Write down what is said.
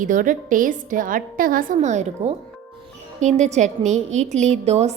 இதோட டேஸ்ட்டு அட்டகாசமாக இருக்கும். இந்த சட்னி இட்லி, தோசை.